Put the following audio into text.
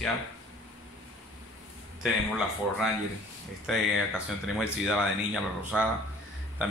Tenemos la Ford Ranger. Esta ocasión tenemos exhibida la de niña, la rosada.